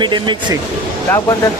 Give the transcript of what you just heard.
Medium mix आहे. गाव कोणतं?